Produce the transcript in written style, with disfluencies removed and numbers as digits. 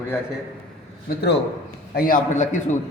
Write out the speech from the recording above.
રહ્યા છે. મિત્રો, અહીંયા આપણે લખીશું.